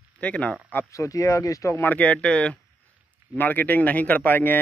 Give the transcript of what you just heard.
ठीक है ना। आप सोचिएगा कि स्टॉक मार्केटिंग नहीं कर पाएंगे।